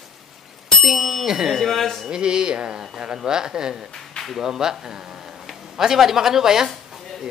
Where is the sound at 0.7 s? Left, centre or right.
Centre.